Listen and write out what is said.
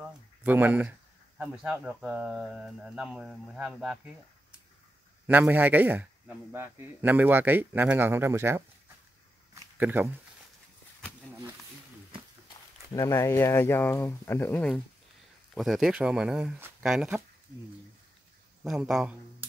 Vườn mình 26 được 50, 12, 13 kg. 52 kg à? 53 kg. 53 kg năm 2016. Kinh khủng. Năm nay do ảnh hưởng của thời tiết sao mà nó cây nó thấp. Nó không to.